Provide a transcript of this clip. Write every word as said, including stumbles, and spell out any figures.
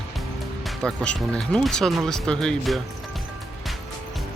Також вони гнуться на листогибі.